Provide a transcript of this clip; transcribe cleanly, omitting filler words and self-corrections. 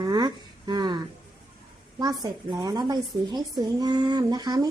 วาดเสร็จแล้วระบายสีให้สวยงามนะคะไม่